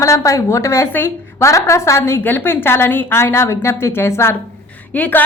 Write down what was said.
కమలంపై vote వేసి వరప్రసాద్ని గెలిపించాలని ఆయన విజ్ఞప్తి చేశారు. ఈ